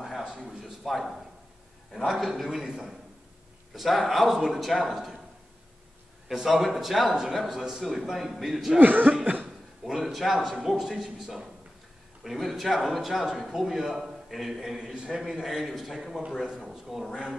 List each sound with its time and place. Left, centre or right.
0.4 s a man's voice: centre
2.2 s a man's voice: centre
6.2 s a man's voice: centre
8.7 s speech: right
9.8 s a man's voice: centre